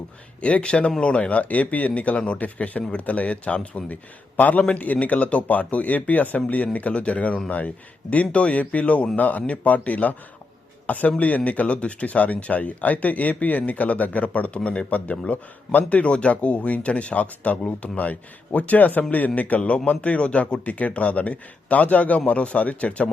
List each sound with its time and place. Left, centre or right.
0.4 s speech: left
4.4 s a man's voice: left
15.1 s a man's voice: left